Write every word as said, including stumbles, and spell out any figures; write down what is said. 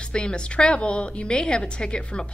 Theme is travel, you may have a ticket from a